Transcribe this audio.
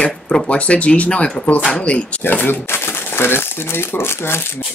A proposta diz, não é pra colocar no leite. Quer ver? Parece ser meio crocante, né?